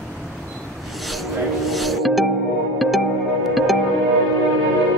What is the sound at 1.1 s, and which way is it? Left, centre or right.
Music, centre.